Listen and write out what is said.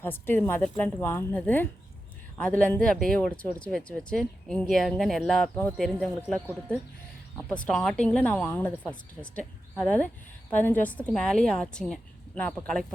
First இது mother plant வாங்கினது. அதுலேருந்து அப்படியே ஒடிச்சு ஒடிச்சு வச்சு வச்சு இங்கே அங்கேன்னு எல்லா பக்கம் தெரிஞ்சவங்களுக்கெல்லாம் கொடுத்து, அப்போ ஸ்டார்டிங்கில் நான் வாங்கினது ஃபஸ்ட்டு, அதாவது 15 வருஷத்துக்கு மேலேயே ஆச்சுங்க நான் அப்போ கலெக்ட்.